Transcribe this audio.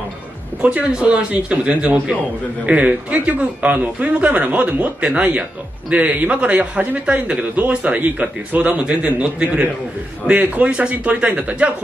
こちらに相談しに来ても全然 OK。結局フィルムカメラまで持ってないやと。で、今から始めたいんだけどどうしたらいいかっていう相談も全然乗ってくれる。で、こういう写真撮りたいんだったら、じゃあ。